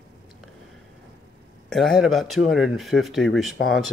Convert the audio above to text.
And I had about 250 responses.